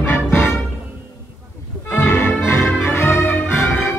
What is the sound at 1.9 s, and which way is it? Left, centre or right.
Music, left.